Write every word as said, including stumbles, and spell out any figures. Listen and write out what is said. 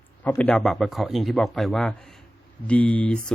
เพราะเป็นดาวบาปประเคราะห์อย่างที่บอกไปว่า ดี